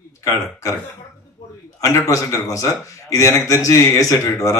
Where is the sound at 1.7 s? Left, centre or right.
Left.